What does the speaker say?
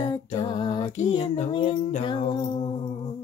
Doggy in the window.